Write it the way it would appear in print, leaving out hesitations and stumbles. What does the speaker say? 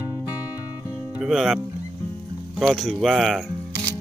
เพื่อนๆครับ ก็ถือว่า